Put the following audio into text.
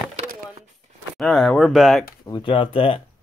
The blue ones. Alright, we're back. We dropped that.